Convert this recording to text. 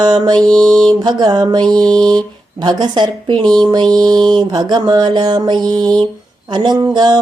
मयी भगामयी भगसर्पिणीमयी भगमालामयी अनङ्गा।